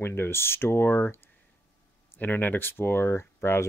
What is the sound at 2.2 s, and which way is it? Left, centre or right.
Speech, left.